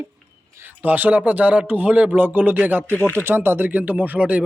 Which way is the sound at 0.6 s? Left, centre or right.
Right.